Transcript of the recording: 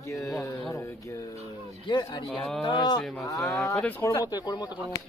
ぎゅーぎゅーぎゅー、ありがとう。はい、すいません。これです。これ持って、これ持って、これ持って。